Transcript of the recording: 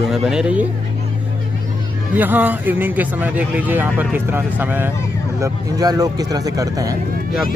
में बने रहिए। यहाँ इवनिंग के समय देख लीजिए, यहाँ पर किस तरह से समय मतलब एंजॉय लोग किस तरह से करते हैं। ये आप।